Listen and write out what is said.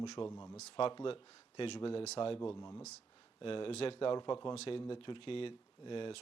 Olmamız, farklı tecrübelere sahip olmamız, özellikle Avrupa Konseyi'nde Türkiye'yi.